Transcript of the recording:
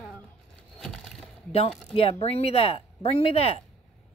Don't, yeah, bring me that. Bring me that.